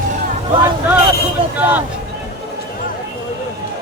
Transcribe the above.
শুভেচ্ছা।